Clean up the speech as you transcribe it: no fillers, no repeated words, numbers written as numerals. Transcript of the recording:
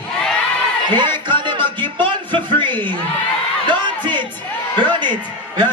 Yeah, cause them a give bun for free. Don't it? Run it.